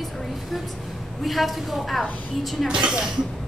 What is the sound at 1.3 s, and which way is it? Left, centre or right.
A woman's voice, centre.